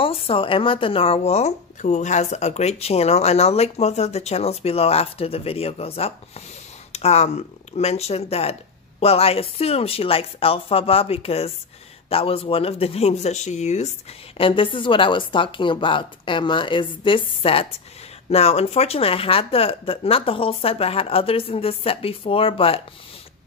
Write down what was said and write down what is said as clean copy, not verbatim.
Also, Emma the Narwhal, who has a great channel, and I'll link both of the channels below after the video goes up, mentioned that, well, I assume she likes Elphaba because that was one of the names that she used. And this is what I was talking about, Emma, is this set. Now, unfortunately, I had the not the whole set, but I had others in this set before, but